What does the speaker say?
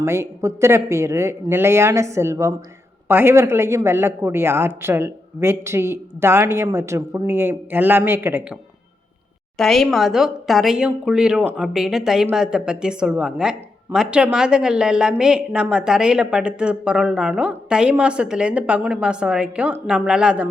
புத்திரப்பேறு, நிலையான செல்வம், பகைவர்களையும் வெல்லக்கூடிய ஆற்றல், வெற்றி, தானியம் மற்றும் புண்ணியம் எல்லாமே கிடைக்கும். தை மாதம் தரையும் குளிரும் அப்படின்னு தை மாதத்தை பற்றி சொல்லுவாங்க. மற்ற மாதங்கள்ல எல்லாமே நம்ம தரையில் படுத்து புரள்னாலும் தை மாதத்துலேருந்து பங்குனி மாதம் வரைக்கும் நம்மளால் அந்த